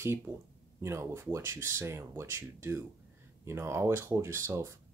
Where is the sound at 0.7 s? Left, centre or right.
Right.